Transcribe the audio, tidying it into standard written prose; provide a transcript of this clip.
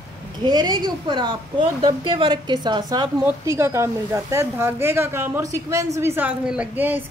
घेरे के ऊपर आपको दबके वर्क के साथ साथ मोती का काम मिल जाता है, धागे का काम और सीक्वेंस भी साथ में लग गए हैं।